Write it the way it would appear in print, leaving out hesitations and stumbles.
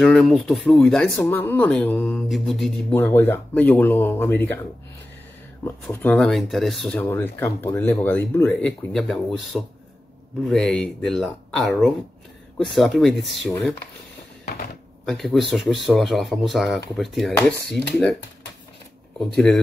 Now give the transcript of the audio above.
Non è molto fluida, insomma non è un DVD di buona qualità, meglio quello americano. Ma fortunatamente adesso siamo nel campo, nell'epoca dei Blu-ray, e quindi abbiamo questo Blu-ray della Arrow. Questa è la prima edizione, anche questo ha la famosa copertina reversibile, contiene le